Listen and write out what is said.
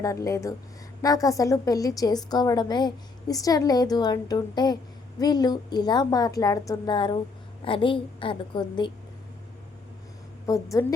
లేదు. నాకు అసలు పెళ్ళి చేసుకోవడమే ఇష్టం లేదు అంటుంటే వీళ్ళు ఇలా మాట్లాడుతున్నారు అని అనుకుంది. పొద్దున్నే.